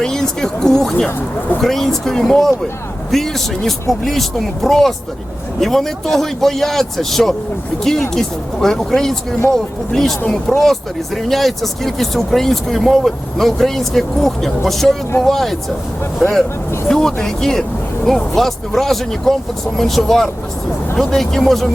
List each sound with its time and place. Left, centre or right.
0.0 s speech: centre
8.6 s speech: centre